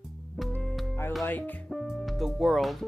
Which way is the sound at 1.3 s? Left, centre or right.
Left.